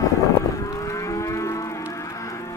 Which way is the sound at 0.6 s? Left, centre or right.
Left.